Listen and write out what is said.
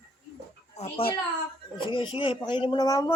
Apat. O, sige, sige, pakainin mo na mama.